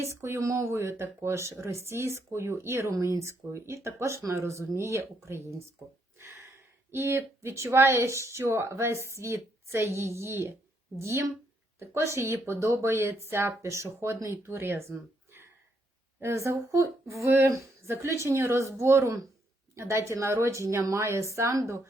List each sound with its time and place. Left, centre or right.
0.0 s speech: right
6.1 s a sound: right
6.9 s speech: right